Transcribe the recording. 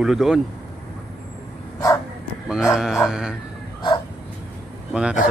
Dulo doon. Mga.